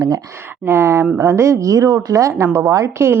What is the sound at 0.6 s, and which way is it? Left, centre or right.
A woman's voice, right.